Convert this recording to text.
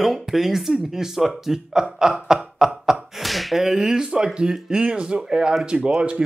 Não pense nisso aqui. É isso aqui, isso é arte gótica.